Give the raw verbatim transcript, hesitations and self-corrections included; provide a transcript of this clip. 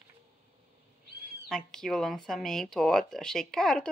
Aqui o lançamento, ó, achei caro.